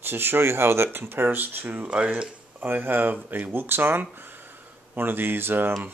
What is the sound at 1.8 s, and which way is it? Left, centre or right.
Speech, right.